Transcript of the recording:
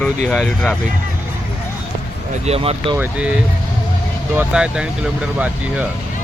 દિહારી traffic. હજી અમારે તો હોયથી દોતાય 3 કિલોમીટર બાકી છે.